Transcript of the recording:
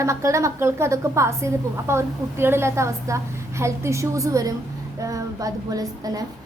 മക്കളുടെ മക്കൾക്ക് അതൊക്കെ പാസ് ചെയ്ത് പോകും. അപ്പോൾ അവർക്ക് കുട്ടികളില്ലാത്ത അവസ്ഥ, ഹെൽത്ത് ഇഷ്യൂസ് വരും. അതുപോലെ തന്നെ.